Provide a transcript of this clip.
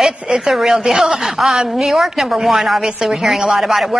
It's a real deal. New York, number one, obviously we're hearing a lot about it.